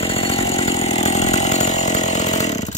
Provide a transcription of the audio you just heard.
(no speech)